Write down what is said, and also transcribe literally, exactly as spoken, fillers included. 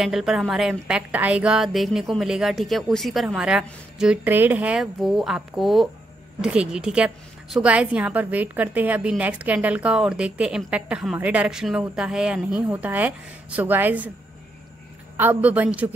Candle पर हमारा impact आएगा, देखने को मिलेगा, ठीक है, उसी पर हमारा जो ट्रेड है वो आपको दिखेगी, ठीक है। सो गाइज यहाँ पर वेट करते हैं अभी नेक्स्ट कैंडल का और देखते हैं इम्पैक्ट हमारे डायरेक्शन में होता है या नहीं होता है। सो गाइज अब बन चुकी।